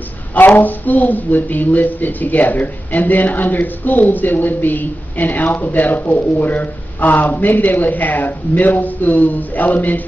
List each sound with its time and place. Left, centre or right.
0.6 s speech: left